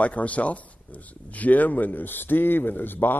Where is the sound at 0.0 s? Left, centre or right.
Left.